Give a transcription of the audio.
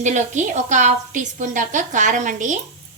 ఇందులోకి ఒక half tea spoon దాకా కారం అండి.